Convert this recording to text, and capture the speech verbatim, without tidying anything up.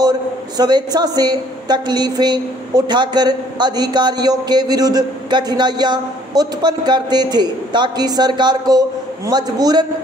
और स्वेच्छा से तकलीफें उठाकर अधिकारियों के विरुद्ध कठिनाइयां उत्पन्न करते थे ताकि सरकार को मजबूरन।